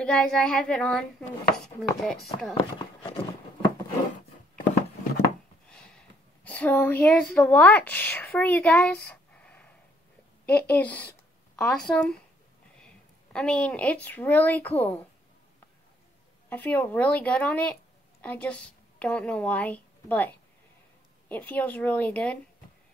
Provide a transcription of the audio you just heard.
Guys, I have it on. Let me just move that stuff. So here's the watch for you guys. It is awesome. I mean, it's really cool. I feel really good on it. I just don't know why, but it feels really good.